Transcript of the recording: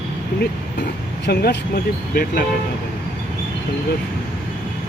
तुम्ही संघर्षमध्ये भेटला का बाबांना? संघर्ष.